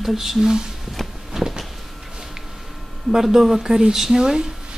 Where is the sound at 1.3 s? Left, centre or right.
Centre.